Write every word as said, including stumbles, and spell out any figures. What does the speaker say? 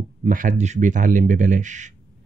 محدش بيتعلم ببلاش.